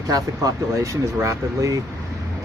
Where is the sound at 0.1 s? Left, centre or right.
Right.